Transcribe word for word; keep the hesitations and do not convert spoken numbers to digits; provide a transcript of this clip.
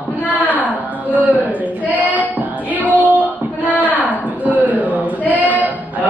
하나, 둘, 셋, 일곱. 하나, 둘, 셋.